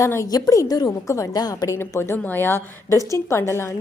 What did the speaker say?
நான் எப்படி இந்த ரூமுக்கு வந்தேன் அப்படின்னு போதும் மாயா ட்ரெஸ் சேஞ்ச் பண்ணலான்னு.